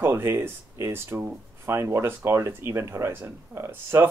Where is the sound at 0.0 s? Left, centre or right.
Right.